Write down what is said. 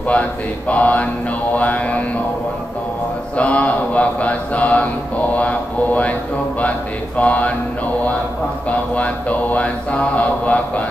Supaṭipanno bhagavato sāvakasaṅgho, ujupaṭipanno bhagavato sāvaka